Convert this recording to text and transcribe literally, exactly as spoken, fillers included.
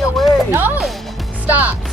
Away. No! Stop.